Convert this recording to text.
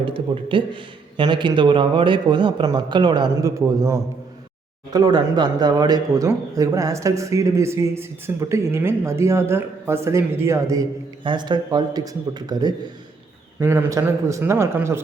எடுத்து போட்டுட்டு, எனக்கு இந்த ஒரு அவார்டே போதும், அப்புறம் மக்களோட அன்பு போதும், மக்களோட அன்பு அந்த அவார்டே போதும். அதுக்கப்புறம் #CWC6ன்னு போட்டு இனிமேல் மதியாதார் வாசலை மிதியாதே #பாலிடிக்ஸ்னு போட்டிருக்காரு. நீங்கள் நம்ம சேனலுக்கு புதுசுன்னா மறக்காமல்.